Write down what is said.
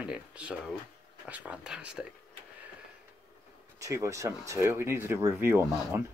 So that's fantastic. 2x72. We need to do a review on that one.